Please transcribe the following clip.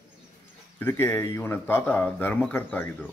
ಇದಕ್ಕೆ ಇವನ ತಾತ ಧರ್ಮಕರ್ತ ಆಗಿದ್ದರು.